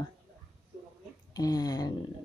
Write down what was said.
And.